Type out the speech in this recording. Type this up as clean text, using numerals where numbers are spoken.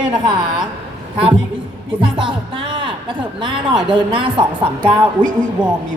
นะคะครับ คุณพี่ พี่ซันกระเถิบหน้ากระเถิบหน้าหน่อยเดินหน้า 2 3 9 อุ๊ยอุ๊ยวอร์มมี